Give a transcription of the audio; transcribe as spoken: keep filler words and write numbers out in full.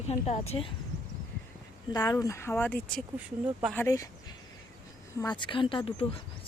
এখানটা আছে, দারুণ হাওয়া দিচ্ছে, খুব সুন্দর। পাহাড়ের মাঝখানটা দুটো।